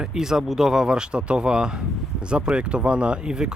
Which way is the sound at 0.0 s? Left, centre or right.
Centre.